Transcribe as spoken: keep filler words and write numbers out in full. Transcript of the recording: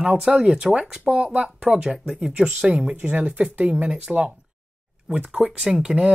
And I'll tell you, to export that project that you've just seen, which is nearly fifteen minutes long, with QuickSync enabled,